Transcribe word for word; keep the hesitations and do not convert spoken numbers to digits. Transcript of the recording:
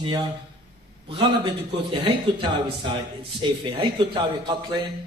بغلبة دكوثي هيكو تاوي سيفي هيكو تاوي قتلي.